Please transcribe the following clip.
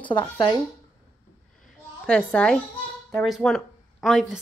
To that phone, per se. There is one either